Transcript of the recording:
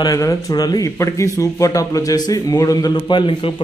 లేదా చూడాలి. ఇప్పటికీ సూపర్ టాప్లో వచ్చేసి 300 రూపాయలు ఇంకా.